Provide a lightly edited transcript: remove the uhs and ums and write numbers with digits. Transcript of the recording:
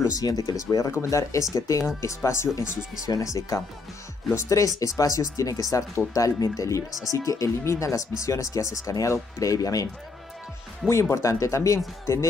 Lo siguiente que les voy a recomendar es que tengan espacio en sus misiones de campo. Los tres espacios tienen que estar totalmente libres, así que elimina las misiones que has escaneado previamente. Muy importante también tener